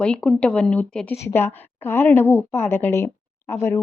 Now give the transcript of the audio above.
ವೈಕುಂಠವನ್ನು ತ್ಯಜಿಸಿದ ಕಾರಣವೂ ಪಾದಗಳೇ. ಅವರು.